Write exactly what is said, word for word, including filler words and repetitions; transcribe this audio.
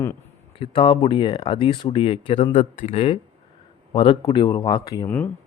கிதாபுடைய ஹதீஸுடைய கிரந்தத்திலே வரக்கூடிய ஒரு வாக்கியம்.